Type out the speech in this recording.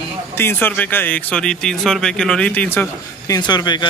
300 रुपये का एक, सॉरी 300 रुपये किलो नहीं, 300 रुपये का।